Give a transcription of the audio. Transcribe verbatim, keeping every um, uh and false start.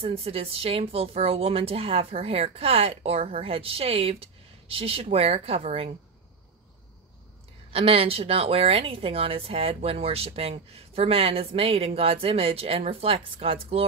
Since it is shameful for a woman to have her hair cut or her head shaved, she should wear a covering. A man should not wear anything on his head when worshiping, for man is made in God's image and reflects God's glory.